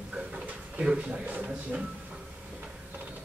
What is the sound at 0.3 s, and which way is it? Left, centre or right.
Drawer open or close, right.